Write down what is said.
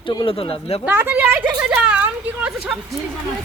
গুলো তো লাভ দেখো। তাড়াতাড়ি আয়, দেখে যা আম কি করেছে সব।